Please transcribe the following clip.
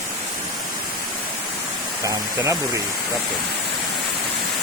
กาญจนบุรีครับผม